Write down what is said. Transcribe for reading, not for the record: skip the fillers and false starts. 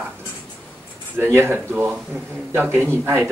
的，人也很多，要给你爱的。